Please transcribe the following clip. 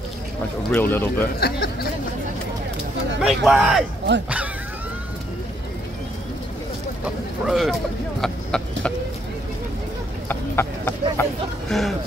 Like a real little bit. Make way! Bro.